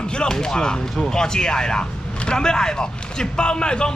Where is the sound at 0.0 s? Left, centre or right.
Left.